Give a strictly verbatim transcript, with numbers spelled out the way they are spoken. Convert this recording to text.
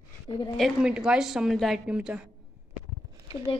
एक minute guys, समझ light नहीं मुझे। तो देख।